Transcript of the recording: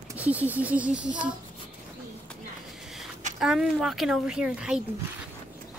I'm walking over here and hiding.